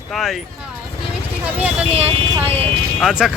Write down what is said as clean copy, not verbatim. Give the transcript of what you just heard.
তাই? হ্যাঁ, কি মিষ্টি খাবি এটা নিয়ে আসি খাই। আচ্ছা।